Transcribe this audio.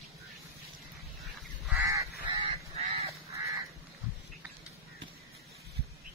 (no speech)